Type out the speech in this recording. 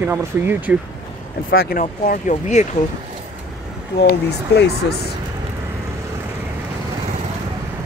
In order for you to, in fact, park your vehicle to all these places.